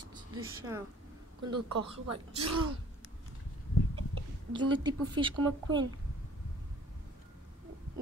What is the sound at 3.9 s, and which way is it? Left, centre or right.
Speech, centre.